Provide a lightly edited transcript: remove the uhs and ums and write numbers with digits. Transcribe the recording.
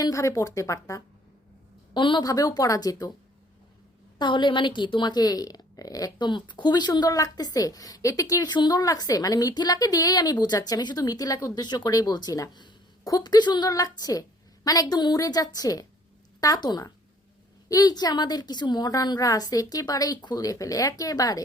ভাবে পড়তে পারতা, অন্যভাবেও পড়া যেত। তাহলে মানে কি তোমাকে একদম খুবই সুন্দর লাগতেছে, এতে কি সুন্দর লাগছে? মানে মিথিলাকে দিয়েই আমি বোঝাচ্ছি, আমি শুধু মিথিলাকে উদ্দেশ্য করেই বলছি না। খুব কি সুন্দর লাগছে, মানে একদম উড়ে যাচ্ছে তা তো না। এই যে আমাদের কিছু মডার্নরা আছে, একেবারেই খুলে ফেলে, একেবারে।